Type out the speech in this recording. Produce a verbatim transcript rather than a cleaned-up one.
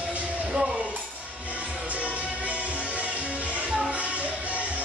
No.